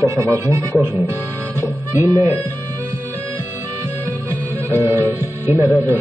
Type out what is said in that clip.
Το θαυμασμό του κόσμου. Είμαι βέβαιος.